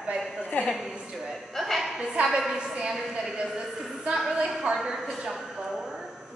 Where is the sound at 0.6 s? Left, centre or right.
Left.